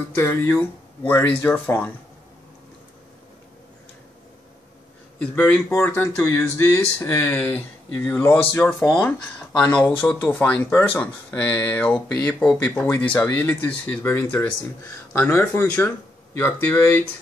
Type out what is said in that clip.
Tell you where is your phone. It's very important to use this if you lost your phone, and also to find persons, or people with disabilities. It's very interesting. Another function, you activate.